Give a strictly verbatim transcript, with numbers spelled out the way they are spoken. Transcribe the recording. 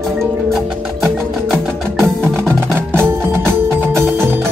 (no speech)